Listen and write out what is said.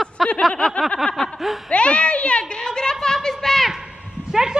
There you go. Get up off his back. Stretch.